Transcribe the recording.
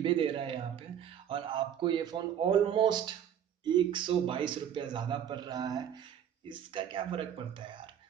दे रहा है यहाँ पे, और आपको ये फ़ोन ऑलमोस्ट 122 रुपया ज़्यादा पड़ रहा है। इसका क्या फ़र्क पड़ता है यार।